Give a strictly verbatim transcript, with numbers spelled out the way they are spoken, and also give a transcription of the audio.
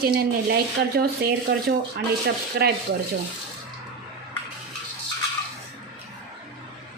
ચેનલને લાઈક કરજો, શેર કરજો અને સબસ્ક્રાઈબ કરજો.